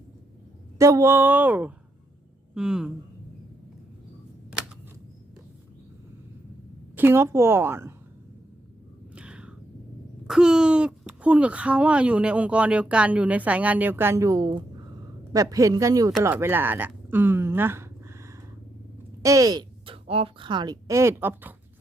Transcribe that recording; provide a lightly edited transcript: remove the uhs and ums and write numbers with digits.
The World King of Wands คือคุณกับเขาอะอยู่ในองค์กรเดียวกันอยู่ในสายงานเดียวกันอยู่ แบบเห็นกันอยู่ตลอดเวลาน่ะ นะ Eight of Chalice Eight of